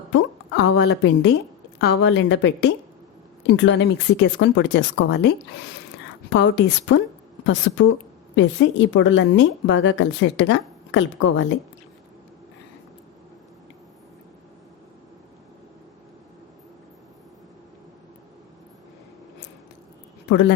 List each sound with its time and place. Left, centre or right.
0.1 s a woman's voice: left
6.3 s a woman's voice: left
20.2 s speech: left